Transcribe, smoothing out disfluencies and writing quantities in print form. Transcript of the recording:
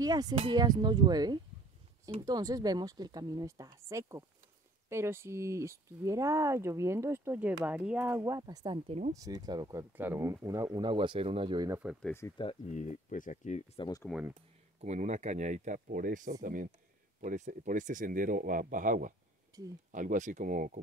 Y hace días no llueve, entonces vemos que el camino está seco. Pero si estuviera lloviendo, esto llevaría agua bastante, ¿no? Sí, claro, claro, un aguacero, una llovina fuertecita, y pues aquí estamos como en una cañadita, por eso también, por este sendero baja agua. Sí. Algo así como